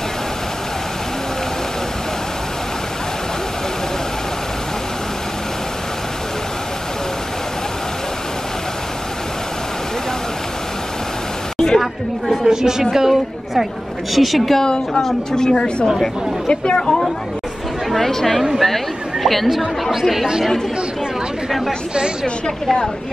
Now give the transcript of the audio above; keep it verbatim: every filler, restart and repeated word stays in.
After rehearsal, she should go. Sorry, she should go um, to rehearsal. If they're all. Wij zijn bij Kenzo backstage en het is een beetje Backstage. Check it out.